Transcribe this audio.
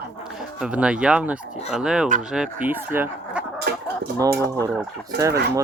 В наявності, але вже після Нового року. Все ви зможете.